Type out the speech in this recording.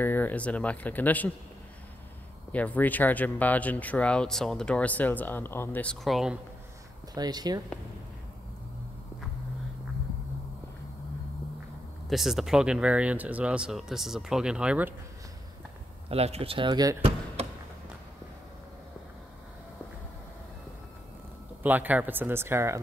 Interior is in immaculate condition. You have recharging badging throughout, so on the door sills and on this chrome plate here. This is the plug-in variant as well, so this is a plug-in hybrid. Electric tailgate. Black carpets in this car, and